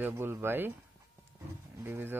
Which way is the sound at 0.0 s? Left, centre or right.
Right.